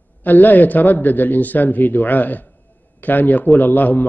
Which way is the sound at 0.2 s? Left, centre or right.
Left.